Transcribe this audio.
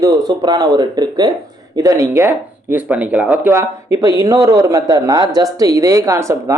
இது சூப்பரான ஒரு ட்ரிக்கு, இதை நீங்கள் யூஸ் பண்ணிக்கலாம். ஓகேவா? இப்போ இன்னொரு ஒரு மெத்தட்னா ஜஸ்ட் இதே கான்செப்ட் தான்.